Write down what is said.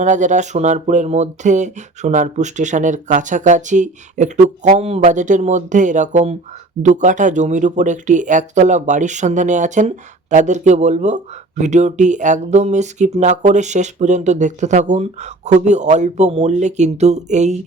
আপনারা যারা সোনারপুরের মধ্যে, সোনারপুর স্টেশনের কাছাকাছি একটু কম বাজেটের মধ্যে এরকম 2 কাঠা জমির উপর একটি একতলা বাড়ির সন্ধানে আছেন, তাদেরকে বলবো ভিডিওটি একদম স্কিপ না করে শেষ পর্যন্ত দেখতে থাকুন। খুবই অল্প মূল্যে কিন্তু এই